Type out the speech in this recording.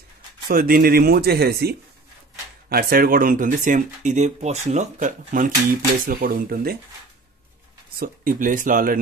So దీన్ని remove చేసేసి అటు సైడ్ కూడా ఉంటుంది, సేమ్ ఇదే పోర్షన్లో మనకి ఈ ప్లేస్లో కూడా ఉంటుంది. సో ఈ ప్లేస్లో ఆల్రెడీ.